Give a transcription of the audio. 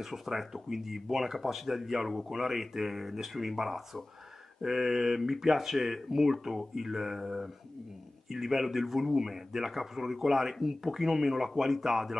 Senso stretto, quindi buona capacità di dialogo con la rete, nessun imbarazzo. Mi piace molto il livello del volume della capsula auricolare, un pochino meno la qualità della